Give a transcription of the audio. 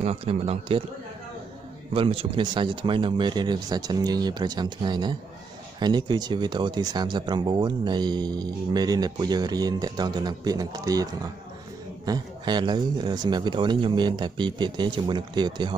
ទាំងអស់គ្នាម្ដងទៀតវិលមកជួបគ្នាសាជាថ្មីនៅមេរៀនរៀនភាសាចិនងាយៗប្រចាំថ្ងៃណាហើយនេះគឺជាវីដេអូទី39នៃមេរៀនដែលពួកយើងរៀនទាក់ទងទៅនឹងពាក្យនិងឃ្លាទាំងអស់ណាហើយឥឡូវសម្រាប់វីដេអូនេះខ្ញុំមានតែពីរពាក្យទេជាមួយនឹងឃ្លាឧទាហរណ៍។